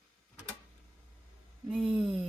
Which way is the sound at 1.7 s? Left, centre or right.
Centre.